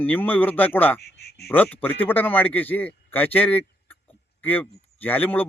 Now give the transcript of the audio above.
ನಿಮ್ಮ ವಿರುದ್ಧ ಕೂಡ ಬೃಹತ್ ಪ್ರತಿಭಟನೆ ಮಾಡಿಕೇಸಿ ಕಚೇರಿ ಜಾಲಿಮುಳು.